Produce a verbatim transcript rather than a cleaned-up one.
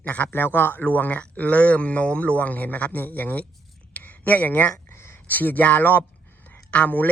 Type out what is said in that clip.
นะครับ แล้วก็รวงเนี่ยเริ่มโน้มรวงเห็นไหมครับนี่อย่างนี้ เนี่ยอย่างเงี้ย ฉีดยารอบ อามู